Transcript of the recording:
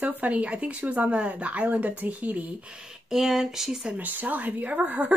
So funny. I think she was on the island of Tahiti, and she said, Michelle, have you ever heard